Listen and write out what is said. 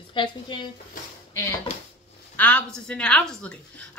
This past weekend, and I was just in there. I was just looking.